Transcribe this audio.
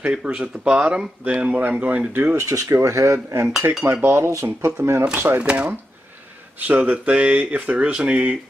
Papers at the bottom. Then what I'm going to do is just go ahead and take my bottles and put them in upside down so that they, if there is any